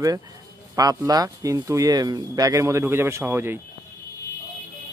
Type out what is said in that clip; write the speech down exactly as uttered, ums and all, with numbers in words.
পাতলা কিন্তু ইয়ে ব্যাগের মধ্যে ঢুকে যাবে সহজেই।